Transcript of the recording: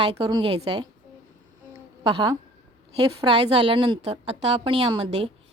Fry करून घ्यायचं आहे. पहा, हे फ्राय झाल्यानंतर आता आपण यामध्ये